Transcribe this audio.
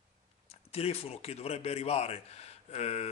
Telefono che dovrebbe arrivare.